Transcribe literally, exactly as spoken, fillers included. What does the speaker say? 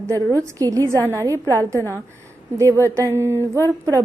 दररोज केली जाणारी प्रार्थना देवतांवर.